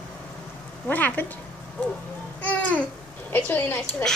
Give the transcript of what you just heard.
What happened? It's really nice because I